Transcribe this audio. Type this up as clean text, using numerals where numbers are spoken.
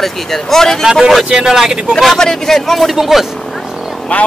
Rizky cari. Oh, dia dibungkus. Dulu cendol lagi dibungkus. Kenapa dia dipisahin? Mau dibungkus? Mau.